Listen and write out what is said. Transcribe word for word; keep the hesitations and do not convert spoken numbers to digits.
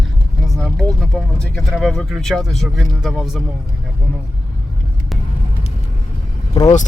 Не знаю, Болт, напевно, тільки треба виключати, щоб він не давав замовлення, бо ну. Просто.